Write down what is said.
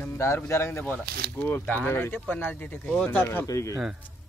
10 रुपये द्यायला लागेल ते बोला. गोल. 10 नाही ते 50 देते. हो, थांब. काही. हां.